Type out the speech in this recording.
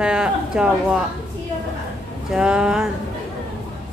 Jawa. Jan.